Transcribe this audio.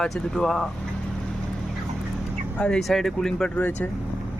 আছে দুটো, আর এই সাইডে কুলিং প্যাড রয়েছে।